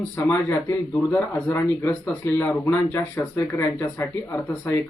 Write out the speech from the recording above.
समाजातील दुर्धर आजारांनी ग्रस्त असलेल्या रुग्णांच्या शस्त्रक्रियांच्यासाठी अर्थसहाय्य.